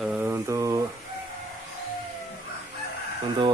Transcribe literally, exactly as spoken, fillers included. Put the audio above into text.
Uh, untuk untuk.